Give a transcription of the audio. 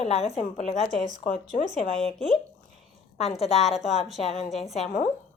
ఇలాగ సింపుల్గా చేసుకోవచ్చు. శివయ్యకి పంచదారతో అభిషేకం చేసాము.